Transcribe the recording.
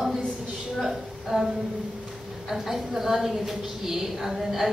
On this issue, and I think the learning is the key, and then I